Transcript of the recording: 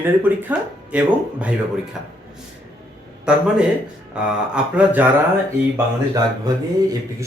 পরীক্ষা এবং ভাইভা পরীক্ষা। তার মানে আপনারা যারা এই বাংলাদেশ ডাক বিভাগে।